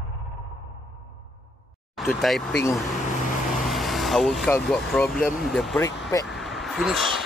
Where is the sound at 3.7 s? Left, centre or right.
Centre.